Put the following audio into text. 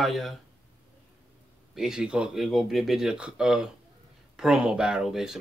Basically, it go be a promo battle, basically.